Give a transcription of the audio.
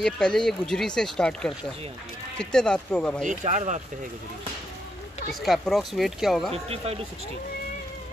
ये पहले ये गुजरी से स्टार्ट करते हैं। जी हाँ जी। कितने दांत पे होगा भाई? ये 4 दांत पे है गुजरी। इसका अप्रॉक्स वेट क्या होगा? 55 to 60।